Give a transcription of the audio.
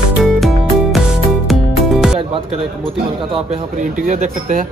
बात करें मोती महल का तो आप यहाँ पर इंटीरियर देख सकते हैं।